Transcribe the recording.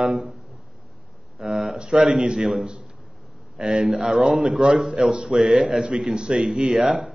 Australia, New Zealand, and are on the growth elsewhere, as we can see here.